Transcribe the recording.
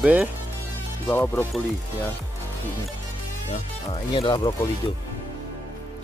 Di bawah brokoli ya, ini ya. Nah, ini adalah brokoli hijau.